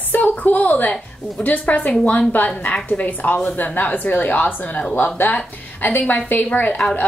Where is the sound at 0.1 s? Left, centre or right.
Left.